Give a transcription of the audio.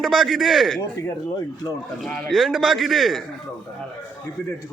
మాకు ఇది? కోర్టు గారిలో ఇంట్లో ఉంటాను. ఏంటి మాకు ఇది? ఇంట్లో ఉంటాను. డిప్యూటీ.